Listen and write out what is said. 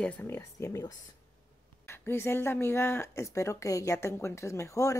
Amigas y amigos. Griselda, amiga, espero que ya te encuentres mejor.